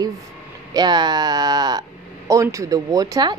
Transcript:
Onto the water.